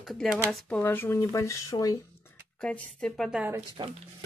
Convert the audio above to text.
Для вас положу небольшой в качестве подарочка.